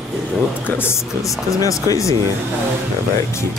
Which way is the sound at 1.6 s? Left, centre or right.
Left.